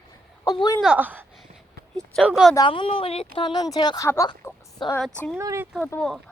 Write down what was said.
보인다. 이쪽은 나무 놀이터는 제가 가봤어요. 집 놀이터도.